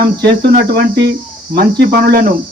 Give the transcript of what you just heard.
మనం చేస్తున్నటువంటి మంచి పనులను.